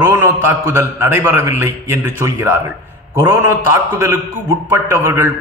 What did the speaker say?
Corona தாக்குதல் நடைபெறவில்லை என்று சொல்கிறார்கள். கொரோனா தாக்குதலுக்கு உட்பட்டவர்கள்.